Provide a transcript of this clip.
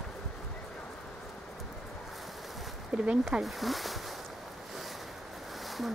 Bit of encouragement.